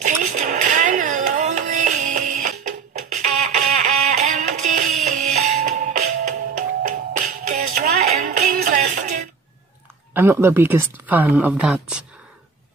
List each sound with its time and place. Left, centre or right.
0.0 s music: right
10.1 s speech: centre